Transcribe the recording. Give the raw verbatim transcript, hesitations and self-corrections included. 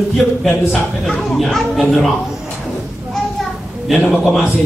Yëpp benn sàppe la, du ñaar, benn rang. Nee na ma commencé.